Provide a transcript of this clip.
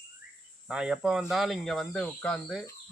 நான் எப்போ வந்தாலும் இங்கே வந்து உட்காந்து.